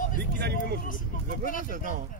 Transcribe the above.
Liki na nim wymusił. No.